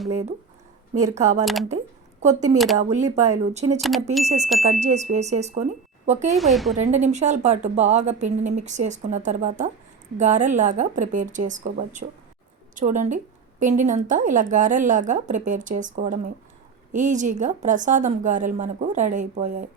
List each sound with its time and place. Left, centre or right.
1.1 s speech: right
1.5 s speech: centre
2.2 s speech: right
3.8 s speech: centre
4.2 s speech: right
6.3 s speech: centre
6.7 s speech: right